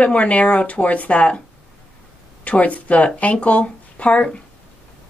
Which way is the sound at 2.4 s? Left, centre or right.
Left.